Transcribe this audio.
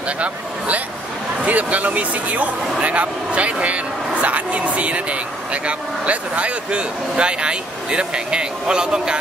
นะครับ และ ที่สำคัญเรามีซีอิ๊วนะครับใช้แทนสารอินทรีย์นั่นเองนะครับ และสุดท้ายก็คือไดไอซ์หรือน้ำแข็งแห้งเพราะเราต้องการ